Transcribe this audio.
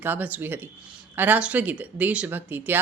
ભજવી હતી. રાષ્ટ્રગીત દેશભક્તિ, ત્યાગ.